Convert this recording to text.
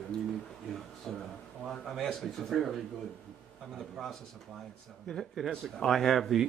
I mean, it's Well, I'm asking because it's a fairly good. I'm in the process of buying 7 It has a, I have the